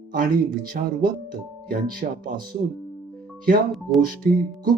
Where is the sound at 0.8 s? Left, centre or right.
Right.